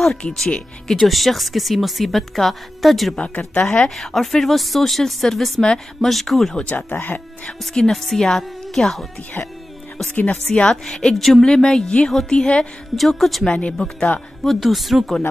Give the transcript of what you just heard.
गौर कीजिए कि जो शख्स किसी मुसीबत का तजुर्बा करता है और फिर वो सोशल सर्विस में मशगूल हो जाता है, उसकी नफ्सियात क्या होती है? उसकी नफ्सियात एक जुमले में ये होती है, जो कुछ मैंने भुगता वो दूसरों को न।